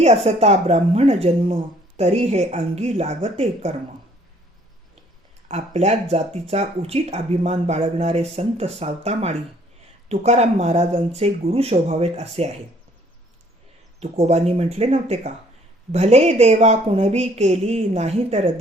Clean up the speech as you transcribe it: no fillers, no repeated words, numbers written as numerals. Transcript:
असता ब्राह्मण जन्म, तरी हे अंगी लागते कर्म. आपल्याच जातीचा उचित अभिमान बाळगणारे संत सावतामाळी तुकाराम महाराजांचे गुरु शोभावेत असे आहेत. तुकोबांनी म्हटले नव्हते का, भले देवा कुणबी केली नाही तर.